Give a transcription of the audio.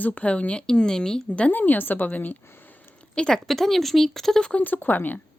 Zupełnie innymi danymi osobowymi. I tak, pytanie brzmi, kto tu w końcu kłamie?